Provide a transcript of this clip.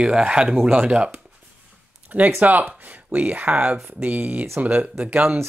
You had them all lined up. Next up, we have some of the guns.